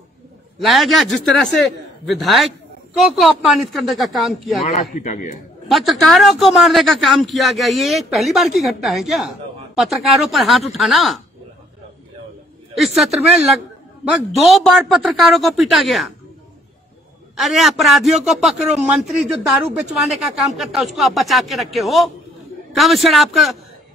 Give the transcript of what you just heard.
लाया गया। जिस तरह से विधायकों को अपमानित करने का काम किया गया, पीटा गया, पत्रकारों को मारने का काम किया गया, ये एक पहली बार की घटना है क्या? पत्रकारों पर हाथ उठाना। इस सत्र में लगभग 2 बार पत्रकारों को पीटा गया। अरे अपराधियों को पकड़ो, मंत्री जो दारू बेचवाने का काम करता है उसको आप बचा के रखे हो। कब शराब का।